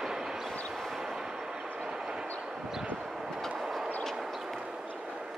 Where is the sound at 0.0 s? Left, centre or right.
Centre.